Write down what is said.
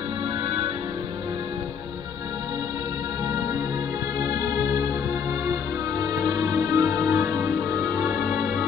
(no speech)